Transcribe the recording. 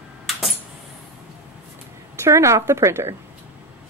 Turn off the printer.